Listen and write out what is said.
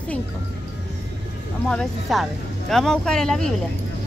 5. Vamos a ver si sabe. Lo vamos a buscar en la Biblia.